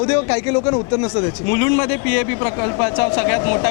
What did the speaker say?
काही काही लोकांना उत्तर नसतं त्याची. मुलुंडमध्ये PAP प्रकल्पाचा सगळ्यात मोठा.